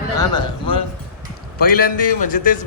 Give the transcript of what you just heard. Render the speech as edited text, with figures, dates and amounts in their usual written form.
हा ना, मग पहिल्यांदी म्हणजे तेच.